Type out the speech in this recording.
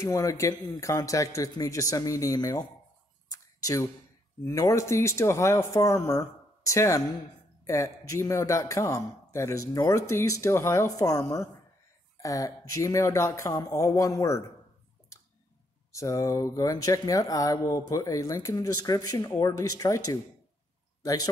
If you want to get in contact with me, just send me an email to northeastohiofarmer10@gmail.com. That is northeastohiofarmer@gmail.com, all one word. So go ahead and check me out. I will put a link in the description, or at least try to. Thanks for